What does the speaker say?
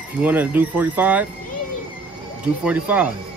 If you want to do 45, do 45.